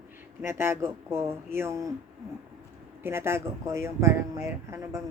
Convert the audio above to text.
Tinatago ko yung parang may, ano bang